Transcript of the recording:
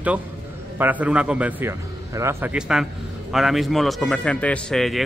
Para hacer una convención, ¿verdad? Aquí están ahora mismo los comerciantes.